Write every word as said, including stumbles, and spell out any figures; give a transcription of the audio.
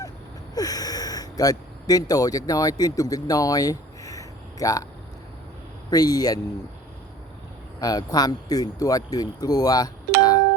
ก็ตื่นโตจักหน้อย ตื่นตุ่มจักหน้อย กะ เปลี่ยน เอ่อความตื่นตัวตื่นกลัวอ่า